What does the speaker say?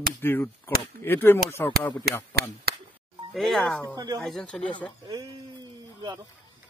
বৃদ্ধি ৰোধ কৰক, এইটোৱে মোৰ চৰকাৰৰ প্ৰতি আহ্বান। এইয়া আয়োজন চলি আছে।